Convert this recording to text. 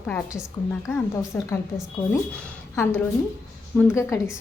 Add చేసుకున్నాక అంతా ఒకసారి కలిపేసుకొని అందులోని ముందుగా కడిగి.